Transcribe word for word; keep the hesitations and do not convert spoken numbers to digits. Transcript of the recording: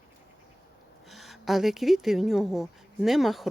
Але квіти в нього не махрові.